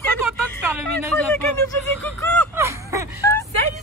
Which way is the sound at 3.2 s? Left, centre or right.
Centre.